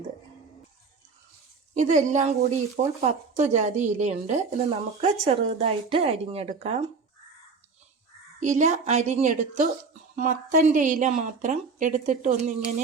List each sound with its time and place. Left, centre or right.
1.7 s a woman's voice: right
8.4 s a woman's voice: right